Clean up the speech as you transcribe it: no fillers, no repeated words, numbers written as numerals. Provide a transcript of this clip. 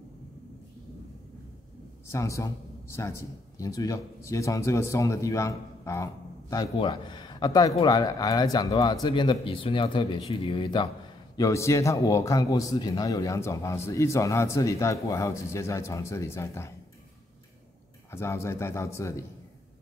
上松下紧，停住以后，直接从这个松的地方，然后带过来。啊，带过来来讲的话，这边的笔顺要特别去留意到，有些我看过视频，它有两种方式，一种它这里带过来后，直接再从这里再带，然后再带到这里。